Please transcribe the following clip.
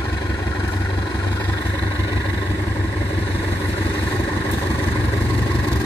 (no speech)